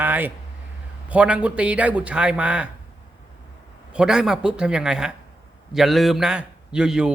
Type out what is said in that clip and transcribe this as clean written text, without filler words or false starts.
าย พอนางกุนตีได้บุตรชายมา พอได้มาปุ๊บทำยังไงฮะ อย่าลืมนะ อยู่